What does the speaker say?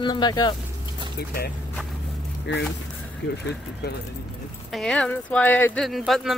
Them back up. It's okay. You're gonna go straight to the toilet anyways. I am. That's why I didn't button them.